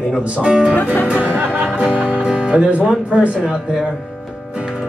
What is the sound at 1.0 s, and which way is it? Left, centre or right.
Music, right.